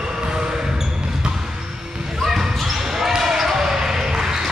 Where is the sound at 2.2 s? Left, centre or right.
Centre.